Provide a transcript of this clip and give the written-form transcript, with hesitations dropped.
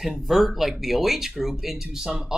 Convert like the OH group into some